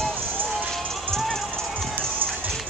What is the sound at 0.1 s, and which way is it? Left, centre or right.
Run, right.